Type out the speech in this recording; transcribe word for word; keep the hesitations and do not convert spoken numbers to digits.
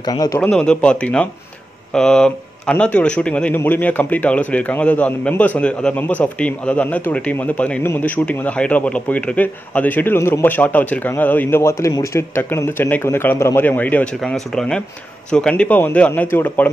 இருக்காங்க. தொடர்ந்து வந்து பார்த்தீங்கன்னா அண்ணாத்தியோட ஷூட்டிங் வந்து இன்னும் முழுமையாக கம்ப்ளீட் ஆகல சொல்லியிருக்காங்க. அதாவது அந்த மெம்பர்ஸ் வந்து, அதாவது members of team, அதாவது அண்ணாத்தியோட டீம் வந்து பார்த்தீங்கன்னா இன்னும் வந்து ஷூட்டிங் வந்து ஹைதராபாத்தில் போயிட்டு இருக்கு. அது ஷெட்யூல் வந்து ரொம்ப ஷார்ட்டாக வச்சிருக்காங்க. அதாவது இந்த வாரத்திலே முடிச்சுட்டு டக்குன்னு வந்து சென்னைக்கு வந்து கிளம்புற மாதிரி அவங்க ஐடியா வச்சிருக்காங்க சொல்கிறாங்க. ஸோ கண்டிப்பாக வந்து அண்ணாத்தியோட படம்.